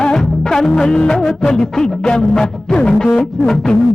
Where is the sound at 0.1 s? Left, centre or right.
Centre.